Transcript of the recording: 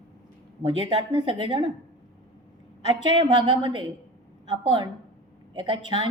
मजेत आहात ना सगळेजण? आजच्या या भागामध्ये आपण एका छान.